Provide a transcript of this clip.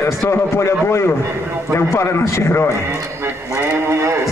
З того поля бою, де впали наші герої.